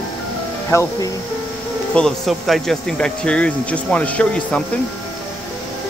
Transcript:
Healthy, full of soap digesting bacteria, and just want to show you something.